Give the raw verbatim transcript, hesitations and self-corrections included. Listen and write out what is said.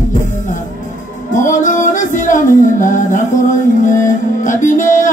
Mɔgɔlu ne siran ni laada kɔrɔ in ɲɛ kabini.